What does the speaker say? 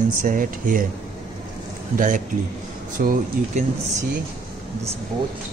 Set here directly. So you can see this both.